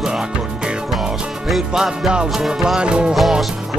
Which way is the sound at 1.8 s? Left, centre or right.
Centre.